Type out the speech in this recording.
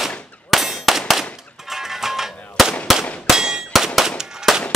Now.